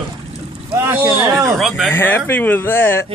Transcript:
Fucking hell. Happy with that.